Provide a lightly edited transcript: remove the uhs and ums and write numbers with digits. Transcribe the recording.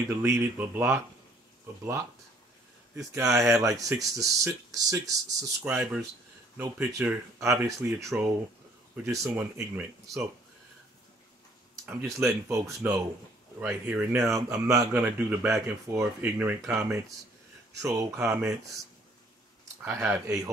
Deleted but blocked. This guy had like six subscribers, no picture, obviously a troll or just someone ignorant. So I'm just letting folks know right here and now, I'm not gonna do the back and forth ignorant comments, troll comments. I have a